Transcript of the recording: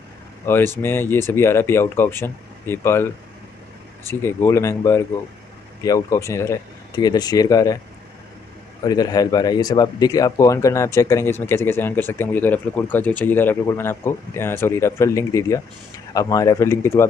और इसमें ये सभी आ रहा है, पे आउट का ऑप्शन, पेपाल, ठीक है, गोल्ड मेंबर को पे आउट का ऑप्शन इधर है, ठीक है, इधर शेयर का आ रहा है और इधर हेल्प आ रहा है। ये सब आप देखिए, आपको अर्न करना है, आप चेक करेंगे इसमें कैसे कैसे अर्न कर सकते हैं। मुझे तो रेफरल कोड का जो चाहिए था, रेफरल कोड मैंने आपको sorry referral link दे दिया। आप वहाँ रेफरल लिंक के थ्रू आप।